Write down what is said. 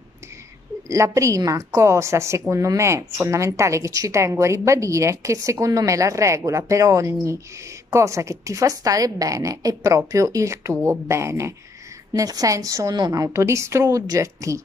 La prima cosa, secondo me, fondamentale che ci tengo a ribadire è che secondo me la regola per ogni cosa che ti fa stare bene è proprio il tuo bene, nel senso non autodistruggerti.